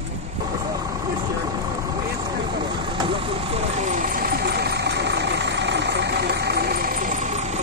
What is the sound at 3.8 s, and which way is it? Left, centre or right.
Vehicle, right.